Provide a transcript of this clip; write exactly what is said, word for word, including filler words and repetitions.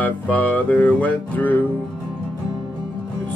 My father went through.